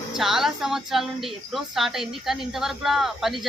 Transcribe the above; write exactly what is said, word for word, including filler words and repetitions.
చాలా సంవత్సరాల నుండి ఎప్పుడో స్టార్ట్ అయింది, కానీ ఇంతవరకు కూడా పని.